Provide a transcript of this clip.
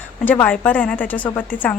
म्हणजे वायपर आहे ना, त्याच्यासोबत ती चांगली.